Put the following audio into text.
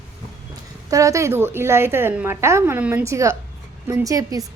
తర్వాత ఇది ఇలా అవుతుంది అనమాట. మనం మంచిగా మంచిగా.